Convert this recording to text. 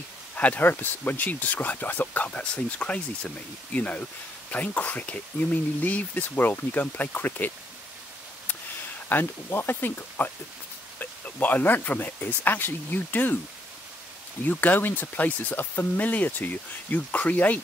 had her, when she described it, I thought, God, that seems crazy to me, you know, playing cricket. You mean you leave this world and you go and play cricket? And what I think, what I learned from it is actually you do. You go into places that are familiar to you. You create